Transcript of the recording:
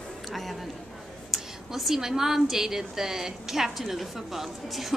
I haven't. Well, see, my mom dated the captain of the football.